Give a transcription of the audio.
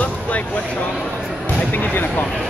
Look like what Sean I think he's gonna call me.